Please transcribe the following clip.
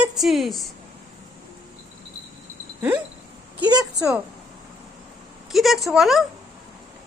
দেখছিস? হুম, কি দেখছো? কি দেখছো বলো?